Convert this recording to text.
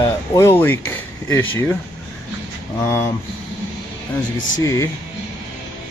Oil leak issue. As you can see,